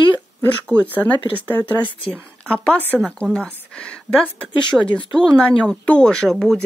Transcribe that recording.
И вершкуется, она перестает расти. А пасынок у нас даст еще один ствол, на нем тоже